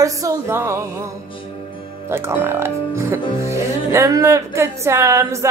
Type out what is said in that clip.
So long, like all my life. And the good times.